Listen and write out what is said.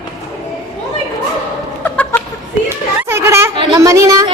ಈ ಕಡೆ ನಮ್ಮ ಮನಿನ.